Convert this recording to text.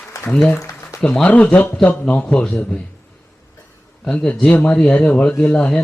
સમજાય કે મારું જપ તપ નોખો છે ભાઈ, કારણ કે જે મારી હારે વળગેલા છે.